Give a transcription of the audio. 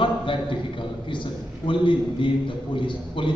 Not that difficult. It's only need the police.